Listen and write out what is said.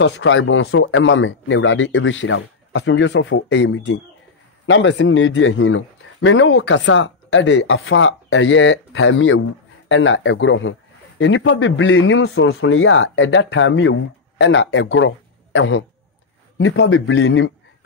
Subscribe nso ma me na Awurade ɛbɛhyira wo. Asomdwe Sɔfo ɛyɛ me din. Numbers no na ɛdi ahi no. Me ne wo kasa de afa ɛyɛ Taamiawu ɛna ɛgorɔ ho. Nnipa bebree nim nsonsonoeɛ a ɛda Taamiawu ɛna ɛgorɔ ho. Nnipa bebree nim.